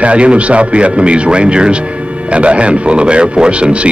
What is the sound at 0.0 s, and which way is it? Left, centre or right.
Speech, right.